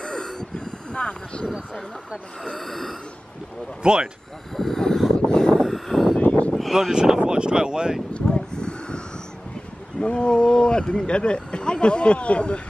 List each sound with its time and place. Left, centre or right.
0.0 s gasp: centre
2.6 s gasp: centre
3.8 s speech: right
4.6 s vehicle: centre
5.6 s vehicle: centre
6.1 s a sound: left
6.9 s speech: centre
8.3 s a sound: centre
10.0 s speech: left